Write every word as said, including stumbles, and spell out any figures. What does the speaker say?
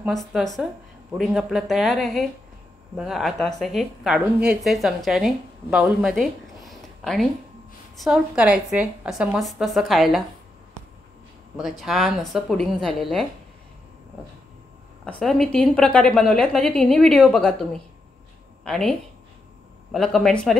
मस्त असं पुडिंग आपलं तयार आहे. बघा, आता असं हे काढून घ्यायचं आहे चमच्याने बाऊलमध्ये आणि सर्व करायचं आहे असं मस्त असं खायला. बघा, छान असं पुडिंग झालेलं आहे. असं मी तीन प्रकारे बनवले आहेत. माझे तिन्ही व्हिडिओ बघा तुम्ही आणि मला कमेंट्समध्ये.